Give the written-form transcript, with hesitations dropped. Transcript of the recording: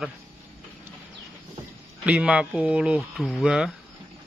52.